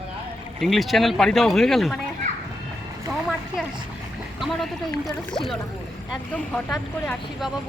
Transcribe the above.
English channel পাড়ি দেওয়া হয়ে গেল। মানে দম আটকে আসে। আমার অতটা ইন্টারেস্ট ছিল না, একদম হঠাৎ করে আশির বাবা।